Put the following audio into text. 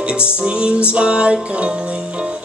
It seems like only.